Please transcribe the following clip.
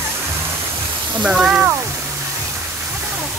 I'm out of here.